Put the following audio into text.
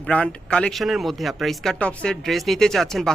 Brand কালেকশনের মধ্যে আপনারা স্কার্ট টপসের ড্রেস নিতে চাচ্ছেন।